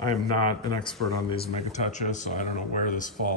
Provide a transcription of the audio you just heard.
I am not an expert on these Megatouches, so I don't know where this falls.